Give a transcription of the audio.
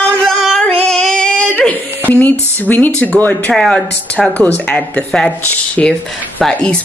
Sorry. We need to go and try out tacos at the Fat Chef by East.